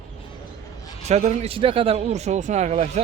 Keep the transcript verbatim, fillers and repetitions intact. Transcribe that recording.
Çadırın içi ne kadar olursa olsun arkadaşlar.